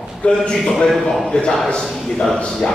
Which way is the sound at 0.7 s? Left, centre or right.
Centre.